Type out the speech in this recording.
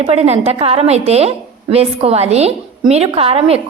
సరిపడినంత కారం అయితే వేసుకోవాలి. మీరు కారం ఎక్కువ.